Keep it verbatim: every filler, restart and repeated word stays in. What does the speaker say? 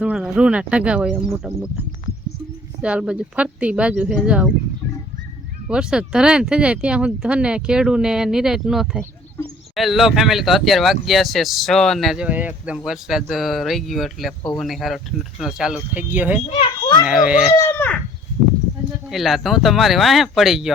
રૂના રૂના ઢગા હોય એમ મોટા મોટા. ચાલ બાજુ ફરતી બાજુ છે. જાવ વરસાદ ધરાઈને થઈ જાય ત્યાં સુધી ધને ખેડૂને નિરાશ ન થાય. હેલો ફેમિલી, તો અત્યારે વાગ્યા છે છ ને જો એકદમ વરસાદ રહી ગયો એટલે પવન હારો ઠંડો ઠંડો ચાલુ થઈ ગયો છે. અને હવે એલા તું તો મારી વાહે પડી ગયો.